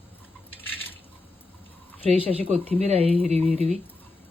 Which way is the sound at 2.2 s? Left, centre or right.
Centre.